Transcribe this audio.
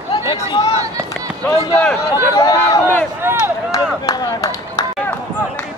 Lexi. Sander, je hebt hem weer gemist.